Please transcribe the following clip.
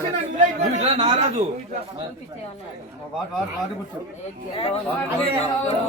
నారాజు.